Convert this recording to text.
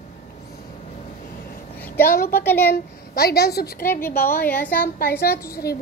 Jangan lupa kalian like dan subscribe di bawah ya, sampai 100.000.